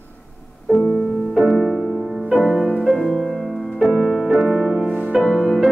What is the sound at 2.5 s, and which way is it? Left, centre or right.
Music, right.